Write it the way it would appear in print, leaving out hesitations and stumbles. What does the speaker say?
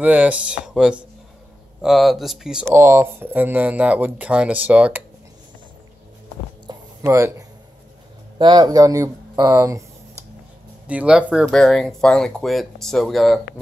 This with this piece off, and then that would kind of suck. But that, we got a new, the left rear bearing finally quit, so we got a